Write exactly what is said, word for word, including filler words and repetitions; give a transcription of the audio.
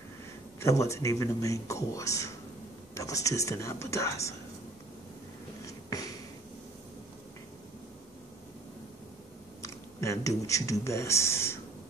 That wasn't even the main course. That was just an appetizer. Now do what you do best.